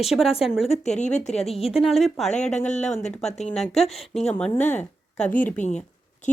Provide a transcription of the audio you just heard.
ரிஷபராசி அன்பர்களுக்கு தெரியவே தெரியாது. இதனாலவே பல இடங்களில் வந்துட்டு பார்த்தீங்கன்னாக்க நீங்கள் மண்ணை கவி இருப்பீங்க.